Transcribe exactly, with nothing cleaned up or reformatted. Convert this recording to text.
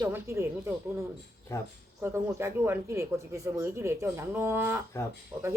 จ้ามันกิเลสมันเจ้าตัวนึง ครับ ข่อยก็ฮู้จักอยู่อันกิเลสข่อยสิไปเสวยกิเลสเจ้าหยังเนาะ ครับ ข่อยก็